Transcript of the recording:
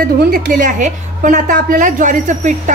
धुवून घेतलेले आहे, पण आता आपल्याला ज्वारीचं पीठ.